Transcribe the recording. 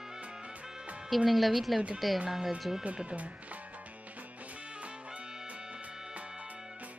இவனுங்களை வீட்டில் விட்டுட்டு நாங்கள் ஜூட் விட்டுட்டோம்.